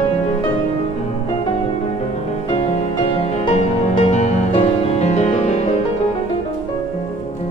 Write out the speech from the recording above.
(no speech)